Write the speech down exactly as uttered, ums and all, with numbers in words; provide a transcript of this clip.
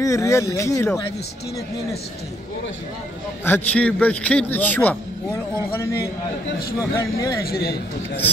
ريال الكيلو. واحد وستين اثنين وستين. هادشي باش كاين الشوا. والغنمي الشوا كان مية وعشرين.